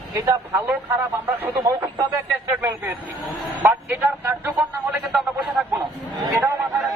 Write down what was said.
এটা ভালো খারাপ আমরা শুধু মৌখিকভাবে একটা স্টেটমেন্ট পেয়েছি, বাট এটার কার্যকর না হলে কিন্তু আমরা বসে থাকবো না, এটাও মাথায়।